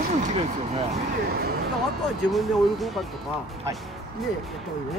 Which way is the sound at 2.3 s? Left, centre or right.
Centre.